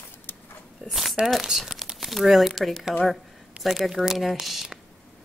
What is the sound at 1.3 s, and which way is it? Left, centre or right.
Speech, centre.